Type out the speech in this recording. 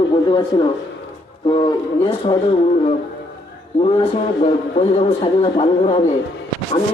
বলতে পারছি না। তো নেক্সট হয়তো 79 বছর যখন স্বাধীনতা পালন করা হবে, আমি।